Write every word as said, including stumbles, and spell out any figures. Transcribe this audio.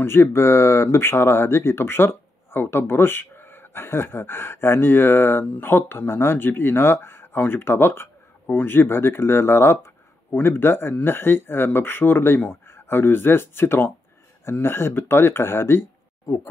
نجيب المبشرة هذيك اللي تبشر أو تبرش، يعني نحط هنا، نجيب إناء أو نجيب طبق ونجيب هذيك la râpe ونبدأ نحي مبشور الليمون أو le zeste citron، نحيه بالطريقة هذه.